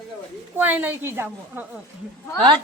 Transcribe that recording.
કોઈ નહીં કીધા. હા.